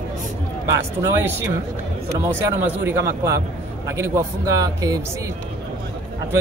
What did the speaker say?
Basi tunawaheshimu, tuna mahusiano mazuri kama club, lakini kuwafunga KMC.